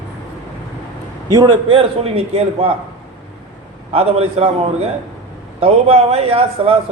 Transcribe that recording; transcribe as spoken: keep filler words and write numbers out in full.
இவருடைய பேர் சொல்லி நீ கேளுப்பா. ஆதம் அலைஹிஸ்ஸலாம் அவர்கள் தௌபாவை யார் சலா.